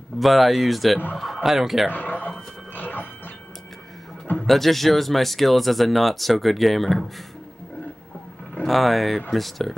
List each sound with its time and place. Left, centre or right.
0.2 s speech: centre
1.9 s speech: left
2.7 s a sound: left
4.5 s speech: centre
8.6 s speech: centre